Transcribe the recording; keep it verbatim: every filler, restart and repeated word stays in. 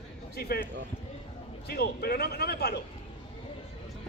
Sí, Fer. Sigo, pero no, no me paro.